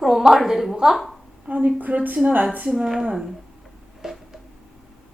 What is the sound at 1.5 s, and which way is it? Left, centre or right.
Speech, right.